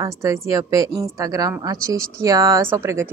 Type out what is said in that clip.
Astăzi pe Instagram aceștia s-au pregătit.